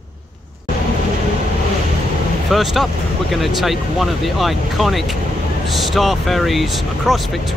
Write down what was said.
First up, we're going to take one of the iconic Star Ferries across Victoria.